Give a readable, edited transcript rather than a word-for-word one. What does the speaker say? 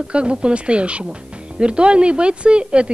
Как бы по-настоящему. Виртуальные бойцы – это